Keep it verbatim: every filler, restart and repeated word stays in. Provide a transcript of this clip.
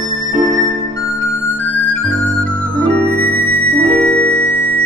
(no speech)